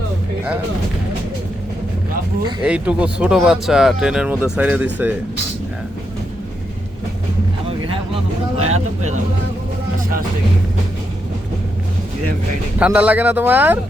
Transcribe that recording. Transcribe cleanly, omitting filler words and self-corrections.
হ্যাঁ? এইটুকু ছোট বাচ্চা ট্রেনের মধ্যে ছাইড়ে দিছে। হ্যাঁ। ঠান্ডা লাগে না তোমার?